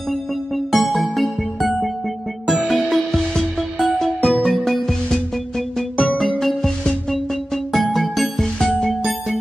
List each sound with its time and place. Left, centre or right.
0.7 s music: centre
5.8 s music: centre
6.1 s music: centre